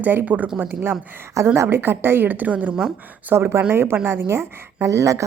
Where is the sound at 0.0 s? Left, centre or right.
Right.